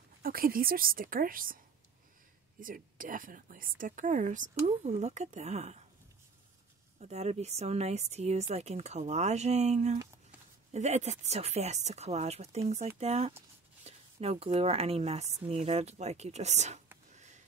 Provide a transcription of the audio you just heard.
Okay, these are stickers. These are definitely stickers. Ooh, look at that. Oh, that'd be so nice to use like in collaging. It's so fast to collage with things like that. No glue or any mess needed. Like you just